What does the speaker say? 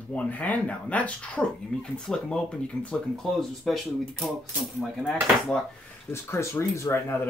One hand now, and that's true. I mean, you can flick them open, you can flick them closed, especially when you come up with something like an axis lock. This Chris Reeves right now that